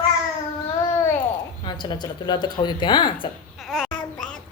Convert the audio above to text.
हां, चला चला, तुला आता खाऊ देते. हां, चल.